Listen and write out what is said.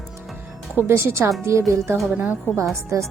খুব বেশি চাপ দিয়ে বেলতে হবে না, খুব আস্তে আস্তে।